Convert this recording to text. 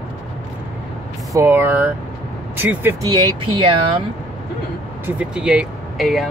For 2:58 p.m. 2:58 a.m.